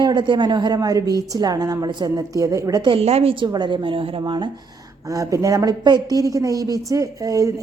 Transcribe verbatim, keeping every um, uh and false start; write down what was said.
ഇവിടുത്തെ മനോഹരമായ ഒരു ബീച്ചിലാണ് നമ്മൾ ചെന്നെത്തിയത്. ഇവിടുത്തെ എല്ലാ ബീച്ചും വളരെ മനോഹരമാണ്. പിന്നെ നമ്മളിപ്പോൾ എത്തിയിരിക്കുന്ന ഈ ബീച്ച്.